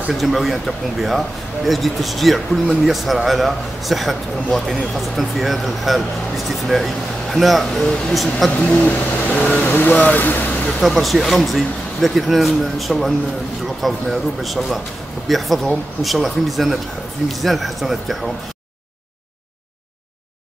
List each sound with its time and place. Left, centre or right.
0.1 s speech: centre
8.5 s speech: left
10.8 s speech: centre